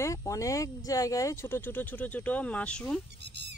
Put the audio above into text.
অনেক জায়গায় ছোট ছোট ছোট ছোট মাশরুম।